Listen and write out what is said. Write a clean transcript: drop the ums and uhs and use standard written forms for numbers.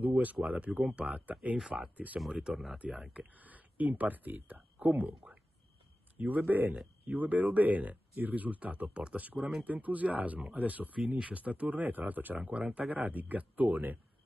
Due, squadra più compatta, e infatti siamo ritornati anche in partita. Comunque, Juve bene, Juve bene bene, il risultato porta sicuramente entusiasmo. Adesso finisce sta tournée, tra l'altro c'erano 40 gradi, Gattone.